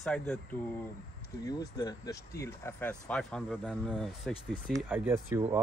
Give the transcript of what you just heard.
Decided to use the Stihl FS 560C. I guess you